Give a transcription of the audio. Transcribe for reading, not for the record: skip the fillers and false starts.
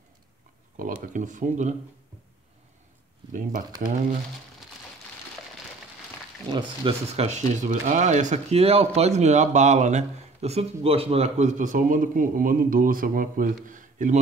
Coloca aqui no fundo, né? Bem bacana. Uma dessas caixinhas. Ah, essa aqui é Altoids mesmo, é a bala, né? Eu sempre gosto de mandar coisa, pessoal, eu mando um doce, alguma coisa. Ele